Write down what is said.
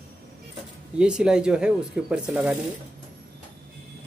ये सिलाई जो है उसके ऊपर से लगानी है।